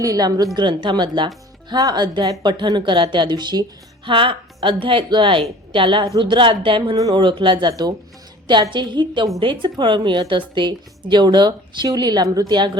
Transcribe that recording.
लीलामृत ग्रंथामधला हा अध्याय पठण करा त्या दिवशी. हा अध्याय जो आहे त्याला रुद्राध्याय म्हणून ओळखला जातो. त्याचेही तेवढेच फळ मिळत असते जेवढं शिवलीलामृत या.